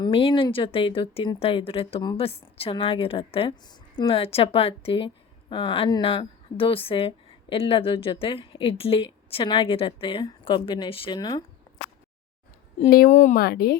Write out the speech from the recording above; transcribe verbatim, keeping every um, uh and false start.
ಮೀನಿನ ಜೊತೆ ಇದು ತಿಂತಾಯಿದ್ರೆ ತುಂಬ ಚೆನ್ನಾಗಿರತ್ತೆ. ಚಪಾತಿ, ಅನ್ನ, ದೋಸೆ ಎಲ್ಲದ್ರ ಜೊತೆ ಇಡ್ಲಿ ಚೆನ್ನಾಗಿರತ್ತೆ ಕಾಂಬಿನೇಷನ್ನು. ನೀವು ಮಾಡಿ.